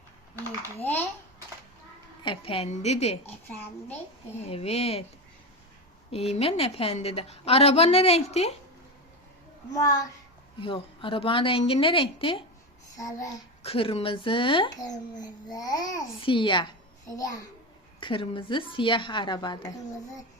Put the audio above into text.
Neydi? Əfəndidir. Efendi. Evet. Eymen Əfəndidir. Araba nə rəngdir? Mor. Yox, arabanın rəngi nə rəngdir? Sarı. Kırmızı, Kırmızı. Siyah. Siyah. Kırmızı, siyah arabadır. Kırmızı.